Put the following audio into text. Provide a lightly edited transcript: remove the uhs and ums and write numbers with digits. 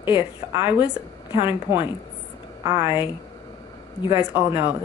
If I was counting points, you guys all know